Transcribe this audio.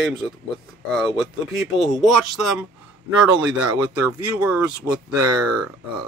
With the people who watch them. Not only that, with their viewers, with their